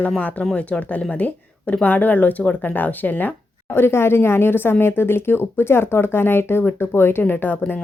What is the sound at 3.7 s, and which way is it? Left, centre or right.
Speech, left.